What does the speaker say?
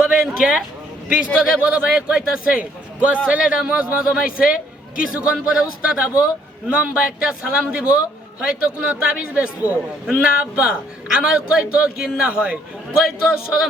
কবেন কে পিস্তকে বড় ভাই কইতাছে, ছেলেটা মজমা জমাইছে, কিছুক্ষণ পরে উস্তাদ আবো, লম্বা একটা সালাম দিব, হয়তো কোনো তাবিজ বেচবো। না আব্বা, আমার কই তো ঘৃণা হয়, কই তো শরম।